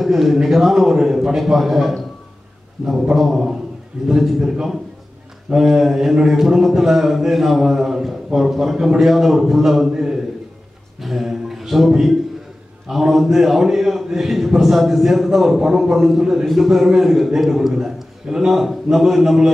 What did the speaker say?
நிகரான ஒரு படைப்பாக நம்ம படம் இந்திரஜித் இருக்கும். என்னுடைய குடும்பத்தில் வந்து நான் பிறக்க முடியாத ஒரு புள்ள வந்து சோபி. அவனை வந்து அவனையும் வந்து பிரசாத் சேர்த்து தான் ஒரு படம் பண்ணுன்னு சொல்லி ரெண்டு பேருமே எனக்கு டேட்டு கொடுக்கல. இல்லைன்னா நம்மளை.